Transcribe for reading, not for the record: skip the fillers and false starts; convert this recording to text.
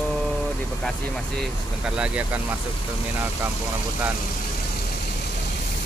Di Bekasi masih sebentar lagi akan masuk terminal Kampung Rambutan.